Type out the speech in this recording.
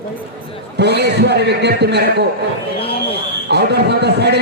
Police వారి విజ్ఞప్తి మేరకు అవుటర్స్ అంతా సైడ్.